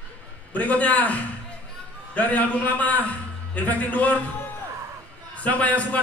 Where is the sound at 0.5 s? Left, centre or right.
Left.